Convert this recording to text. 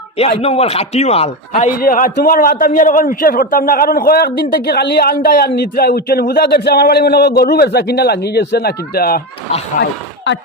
এক নম্বর খাঁটি মাল। হাই রে হায়, তোমার মাত আমি আর অখন বিশ্বাস করতাম না, কারণ কয়েকদিন থাকি খালি আন্দায় আর নিতরায়, বুঝছো নি? বুঝা গেছে আমার বাড়ি মনে হয় গরু বেচা কিনা লাগি গেছে না কিতা। আচ্ছা।